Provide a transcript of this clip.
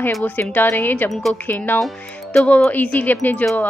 है वो सिमटा रहे। जब उनको खेलना हो तो वो इजीली अपने जो